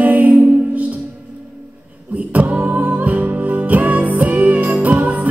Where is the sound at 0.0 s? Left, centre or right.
Right.